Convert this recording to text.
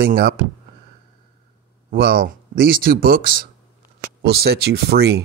Thing up? Well, these two books will set you free.